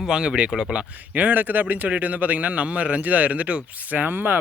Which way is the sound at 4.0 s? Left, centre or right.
Right.